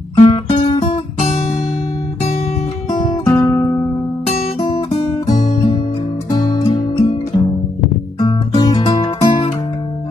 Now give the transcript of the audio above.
(no speech)